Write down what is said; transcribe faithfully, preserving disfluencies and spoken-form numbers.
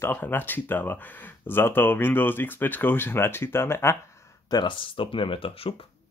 Stále načítava. Za to Windows X P už je načítané a teraz stopneme to. Šup.